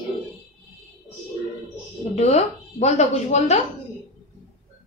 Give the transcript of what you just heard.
गुड्डू बोल दो, कुछ बोल दो।